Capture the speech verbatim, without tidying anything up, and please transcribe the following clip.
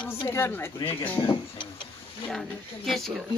Görmedik. Buraya geldiler. Yani geç gördük.